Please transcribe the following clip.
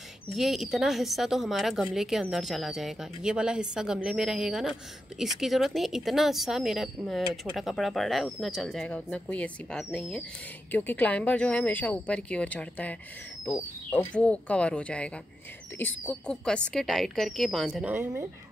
ये इतना हिस्सा तो हमारा गमले के अंदर चला जाएगा, ये वाला हिस्सा गमले में रहेगा ना, तो इसकी ज़रूरत नहीं। इतना सा मेरा छोटा कपड़ा पड़ रहा है उतना चल जाएगा, उतना कोई ऐसी बात नहीं है, क्योंकि क्लाइंबर जो है हमेशा ऊपर की ओर चढ़ता है तो वो कवर हो जाएगा। तो इसको खूब कस के टाइट करके बांधना है हमें।